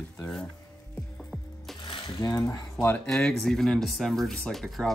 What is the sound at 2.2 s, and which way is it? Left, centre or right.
Coin, left.